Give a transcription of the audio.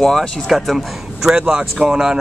Wash. He's got some dreadlocks going on.